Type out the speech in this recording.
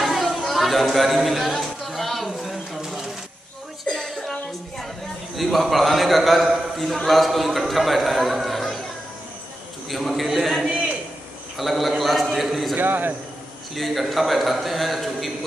तो जानकारी मिले। जी, वहाँ पढ़ाने का कार्य तीनों क्लास को इकट्ठा बैठाया जाता है। चूँकि हम अकेले हैं, अलग अलग क्लास देख नहीं सकते, इसलिए इकट्ठा बैठाते हैं। चूँकि।